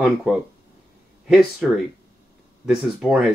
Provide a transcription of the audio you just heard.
Unquote. History, this is Borges.